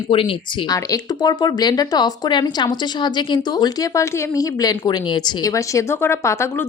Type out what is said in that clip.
করে নিচ্ছি। আর একটু পর পর ব্লেন্ডারটা অফ করে আমি চামচের সাহায্যে কিন্তু উল্টিয়ে পাল্টিয়ে মিহি ব্লেন্ড করে নিয়েছি। এবার সেদ্ধ করা পাতাগুলো।